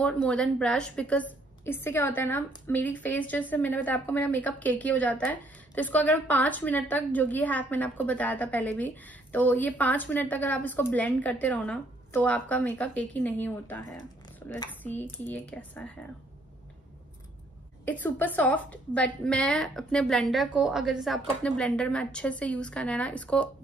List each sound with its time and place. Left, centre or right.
0.0 s a woman's voice: centre
17.8 s a woman's voice: centre